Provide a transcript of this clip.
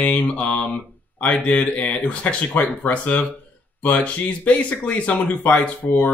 I did, and it was actually quite impressive. But she's basically someone who fights for